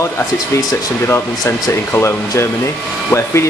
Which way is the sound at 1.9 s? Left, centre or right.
Left.